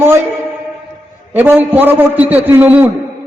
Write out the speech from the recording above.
এবং পরবর্তীতে তৃণমূল।